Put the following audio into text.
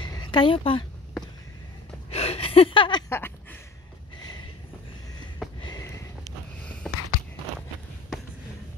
Kaya pa.